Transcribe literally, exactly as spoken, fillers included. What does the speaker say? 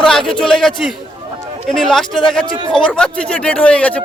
আগে চলে গেছি, ইনি লাস্টে দেখাচ্ছি, খবর পাচ্ছি যে ডেট হয়ে গেছে।